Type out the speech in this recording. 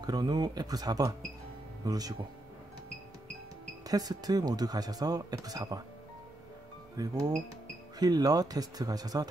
그런 후 F4번 누르시고 테스트 모드 가셔서 F4번, 그리고 휠러 테스트 가셔서.